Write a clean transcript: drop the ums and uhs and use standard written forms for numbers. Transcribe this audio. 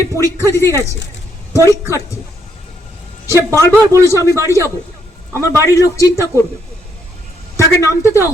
পরীক্ষা দিতে গেছে, পরীক্ষার্থী, সে বারবার বলেছে আমি বাড়ি যাব, আমার বাড়ির লোক চিন্তা করবে, তাকে নামতে দেওয়া।